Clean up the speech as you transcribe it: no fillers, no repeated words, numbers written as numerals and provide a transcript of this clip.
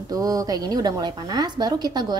Tuh, kayak gini udah mulai panas, baru kita goreng.